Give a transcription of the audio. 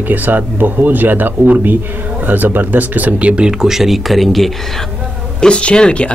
के साथ बहुत ज़्यादा और भी ज़बरदस्त किस्म के ब्रीड को शरीक करेंगे। इस चैनल के।